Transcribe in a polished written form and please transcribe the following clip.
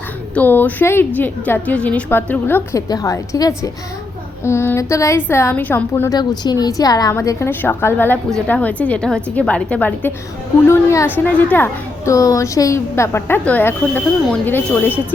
তো সেই জাতীয় জিনিসপত্রগুলো খেতে হয়, ঠিক আছে। তো গাইস আমি সম্পূর্ণটা গুছিয়ে নিয়েছি। আর আমাদের এখানে সকালবেলা পুজোটা হয়েছে, যেটা হচ্ছে কি বাড়িতে বাড়িতে কুলো নিয়ে আসে না যেটা, তো সেই ব্যাপারটা। তো এখন দেখো আমি মন্দিরে চলে এসেছি।